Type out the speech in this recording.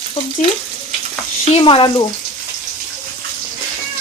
সবজি শিম আর আলু।